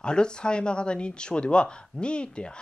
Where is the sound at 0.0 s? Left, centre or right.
Left.